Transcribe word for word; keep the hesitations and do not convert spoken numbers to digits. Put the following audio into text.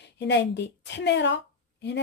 هنا عندي تحميره، هنا.